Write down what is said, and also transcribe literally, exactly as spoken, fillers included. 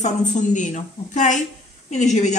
Fare un fondino, ok? Quindi ci vediamo.